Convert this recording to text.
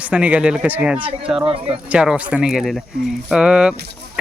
वाजता निघालेलं कसं काय आज? 4 वाजता. 4 वाजता निघालेलं.